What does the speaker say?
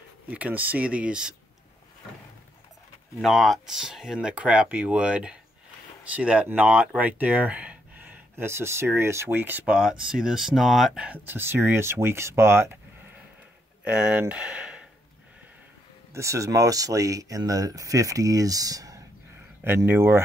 You can see these knots in the crappy wood. See that knot right there? That's a serious weak spot. See this knot? It's a serious weak spot. And this is mostly in the 50s and newer.